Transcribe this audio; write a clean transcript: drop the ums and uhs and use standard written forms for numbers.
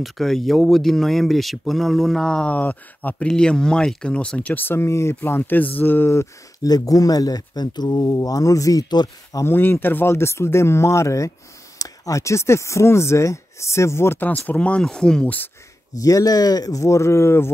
Pentru că eu din noiembrie și până în luna aprilie-mai, când o să încep să-mi plantez legumele pentru anul viitor, am un interval destul de mare, aceste frunze se vor transforma în humus. Ele vor